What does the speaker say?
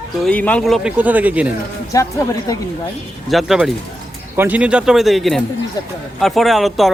তো এই মালগুলো আপনি কোথা থেকে কেনেন? যাত্রাবাড়িতে কিনি ভাই। যাত্রাবাড়ি, কন্টিনিউ যাত্রাবাড়ি থেকে কিনেন? যাত্রাবাড়ি। আর পরে আরো তো।